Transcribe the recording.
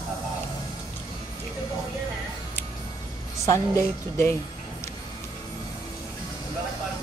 Sunday today.